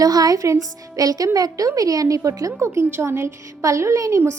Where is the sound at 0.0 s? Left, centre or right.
Right.